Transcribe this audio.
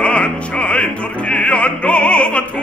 Francia, in Turchia 91.